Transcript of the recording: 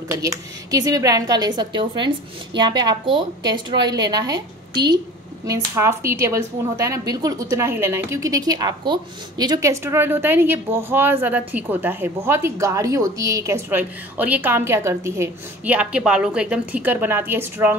करिए, किसी भी ब्रांड का ले सकते हो फ्रेंड्स। यहाँ पे आपको कैस्टर ऑयल लेना है, tea means half tea tablespoon होता है ना, बिल्कुल उतना ही लेना है, क्योंकि देखिए आपको ये जो कैस्टर ऑयल होता है ना, ये बहुत ज़्यादा थिक होता है, बहुत ही गाढ़ी होती है ये कैस्टर ऑयल। और ये काम क्या करती है, ये आपके बालों को एकदम थिकर बनाती है, स्ट्रॉन्ग।